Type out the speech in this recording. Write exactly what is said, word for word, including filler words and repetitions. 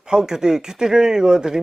파워큐티 큐티를 읽어드립니다.